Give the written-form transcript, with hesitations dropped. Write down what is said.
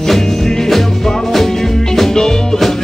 You see him follow you, you know that.